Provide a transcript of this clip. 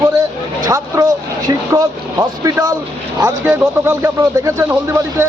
করে ছাত্র, শিক্ষক, হসপিটাল, আজকে গতকালকে আপনারা দেখেছেন হলদিবাড়িতে।